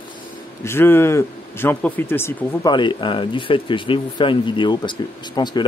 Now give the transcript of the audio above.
J'en profite aussi pour vous parler du fait que je vais vous faire une vidéo, parce que je pense que là,